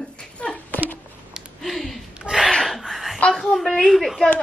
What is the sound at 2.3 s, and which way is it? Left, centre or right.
Speech, right.